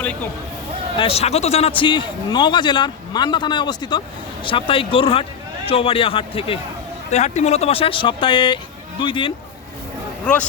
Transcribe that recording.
আলাইকুম। স্বাগত জানাচ্ছি নওগাঁ জেলার মান্দা থানায় অবস্থিত সাপ্তাহিক গরুর হাট চৌবাড়িয়া হাট থেকে। তো এই হাটটি মূলত বসে সপ্তাহে 2 দিন, রোজ।